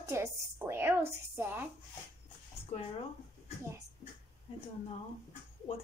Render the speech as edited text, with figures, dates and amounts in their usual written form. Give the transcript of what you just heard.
The squirrel said. Squirrel? Yes. I don't know. What